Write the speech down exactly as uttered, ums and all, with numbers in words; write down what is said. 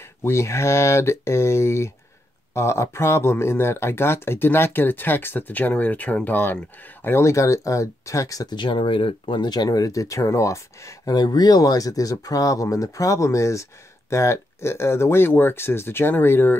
We had a uh, a problem in that I got I did not get a text that the generator turned on. I only got a, a text that the generator when the generator did turn off. And I realized that there's a problem, and the problem is that uh, the way it works is the generator